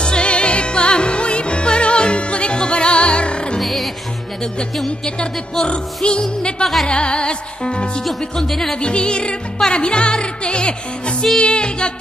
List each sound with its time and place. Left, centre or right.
0.0 s music: left
3.6 s music: centre
4.8 s a woman's voice: centre
6.0 s music: left
6.6 s speech: centre
6.9 s music: left
8.2 s a woman's voice: centre
8.7 s music: left